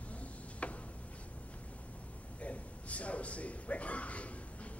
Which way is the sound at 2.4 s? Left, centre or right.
Left.